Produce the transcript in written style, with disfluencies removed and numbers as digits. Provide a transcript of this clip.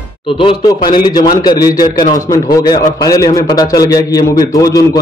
तो दोस्तों फाइनली जवान का रिलीज डेट का अनाउंसमेंट हो गया और फाइनली हमें पता चल गया कि ये मूवी 2 जून को।